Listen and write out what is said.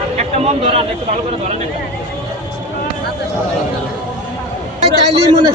একটা মন ধরান, একটু ভালো করে ধরান একটা। তাইলেই মনে।